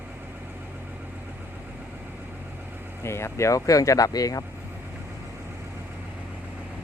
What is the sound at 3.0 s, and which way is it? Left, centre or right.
Speech, left.